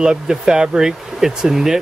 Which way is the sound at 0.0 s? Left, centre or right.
Centre.